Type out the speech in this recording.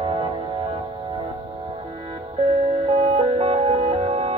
(no speech)